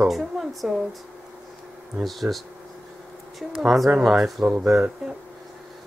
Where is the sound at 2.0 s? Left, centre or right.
Centre.